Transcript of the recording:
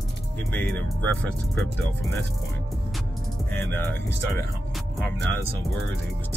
He made in reference to crypto from this point. And he started harmonizing some words, and he was